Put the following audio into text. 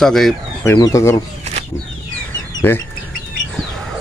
Kay paimnon ta karon. Eh.